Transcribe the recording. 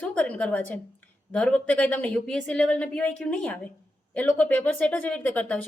શું કરીને કરવા છે? દર વખતે કંઈ તમને યુપીએસસી લેવલના પીવાયક્યુ નહીં આવે. એ લોકો પેપર સેટ જ એવી રીતે કરતા હોય છે.